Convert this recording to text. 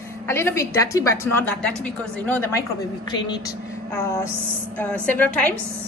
A little bit dirty, but not that dirty, because you know the microwave, we clean it several times.